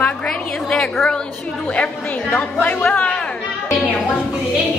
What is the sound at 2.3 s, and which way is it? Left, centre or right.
Speech, left.